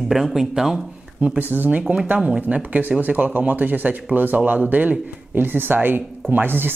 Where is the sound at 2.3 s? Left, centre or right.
Right.